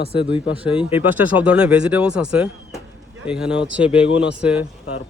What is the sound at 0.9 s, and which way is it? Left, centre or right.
Speech, centre.